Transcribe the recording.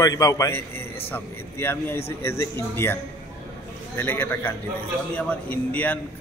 কিবা উপায়? চাওক, এতিয়া আমি আহিছোঁ এজ এ ইণ্ডিয়ান, বেলেগ এটা কাণ্ট্ৰিত আহিছোঁ। আমি আমাৰ ইণ্ডিয়ান।